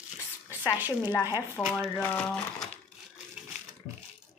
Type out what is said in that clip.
Sachet मिला है for.